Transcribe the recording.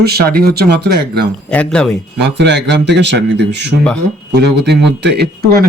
Starting হচ্ছে মাত্র 1 গ্রাম। 1 গ্রামে? মাত্র 1 গ্রাম থেকে স্টার্টিং দেবে। সুন্দর প্রজাপতির মধ্যে একটুখানি।